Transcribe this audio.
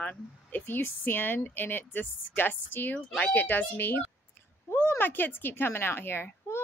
If you sin and it disgusts you like it does me, oh, my kids keep coming out here.